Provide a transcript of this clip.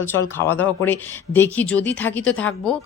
চল খাওয়া দাওয়া করে দেখি, যদি থাকি তো থাকবো।